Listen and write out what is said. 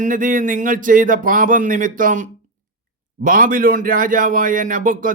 സന്നിധിയിൽ നിങ്ങൾ ചെയ്ത പാപം നിമിത്തം ബാബിലോൺ രാജാവായ.